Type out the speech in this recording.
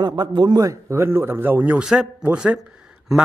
Là bát 40, gân lụa tẩm dầu nhiều xếp, 4 xếp.